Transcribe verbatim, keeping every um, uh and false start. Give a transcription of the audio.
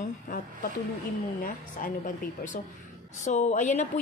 At patuluin muna sa ano bond paper. So, so ayan na po.